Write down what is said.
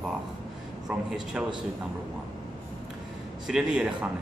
Bach from his Cello Suite No. 1. Սիրելի երեխաներ,